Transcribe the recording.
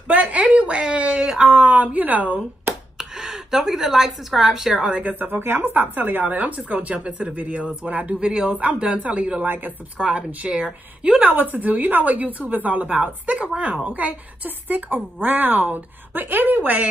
But anyway, you know, don't forget to like, subscribe, share, all that good stuff. Okay, I'm gonna stop telling y'all that. I'm just gonna jump into the videos. When I do videos, I'm done telling you to like and subscribe and share. You know what to do. You know what YouTube is all about. Stick around, okay? Just stick around. But anyway,